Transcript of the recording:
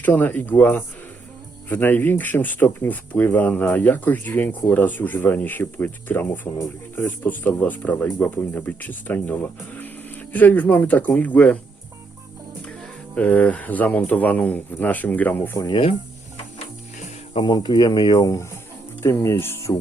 Czyszczona igła w największym stopniu wpływa na jakość dźwięku oraz zużywanie się płyt gramofonowych. To jest podstawowa sprawa. Igła powinna być czysta i nowa. Jeżeli już mamy taką igłę zamontowaną w naszym gramofonie, a montujemy ją w tym miejscu.